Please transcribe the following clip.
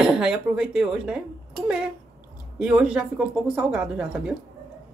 Aí aproveitei hoje, né? Comer. E hoje já ficou um pouco salgado já, sabia?